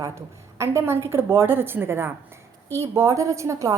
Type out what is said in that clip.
అంటే మనకి ఇక్కడ బార్డర్ వచ్చింది కదా, ఈ బార్డర్ వచ్చిన క్లాత్.